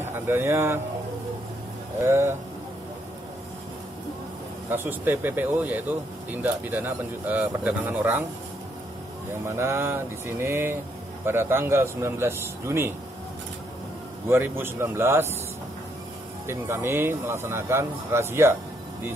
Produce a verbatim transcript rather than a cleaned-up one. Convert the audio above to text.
Adanya eh, kasus T P P O, yaitu tindak pidana penju-, eh, perdagangan orang, yang mana di sini pada tanggal sembilan belas Juni dua ribu sembilan belas tim kami melaksanakan razia di